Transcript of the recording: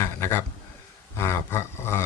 นะครับ